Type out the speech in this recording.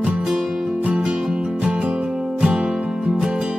(no speech)